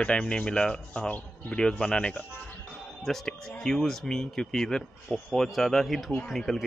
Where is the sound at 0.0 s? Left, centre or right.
Centre.